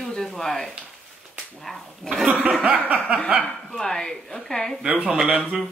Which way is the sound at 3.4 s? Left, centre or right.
Centre.